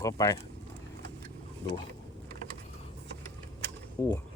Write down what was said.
เข้าไป ดู อู้